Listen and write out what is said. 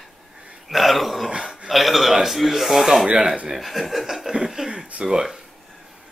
なるほど。ありがとうございます。はい、効果音いらないですね。すごい。